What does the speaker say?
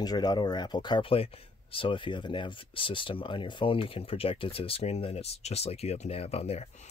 Android Auto or Apple CarPlay. So if you have a nav system on your phone, you can project it to the screen, then it's just like you have nav on there.